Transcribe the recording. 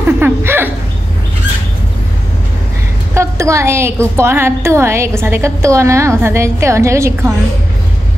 Koj tua es kuv pom has tuag es kuv xav tias koj tua na, kuv xav tias tej zaum ntshe koj tsis khoom.